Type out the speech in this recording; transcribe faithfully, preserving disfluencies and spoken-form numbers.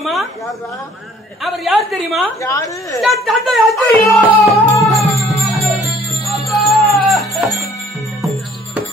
அவர் யார் தெரியுமா? யாரு? என் தந்தை. ஐயோ!